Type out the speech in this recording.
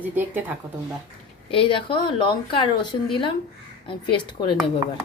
দেখতে থাকো তোমরা। এই দেখো লঙ্কা আর রসুন দিলাম, আমি পেস্ট করে নেবো এবার।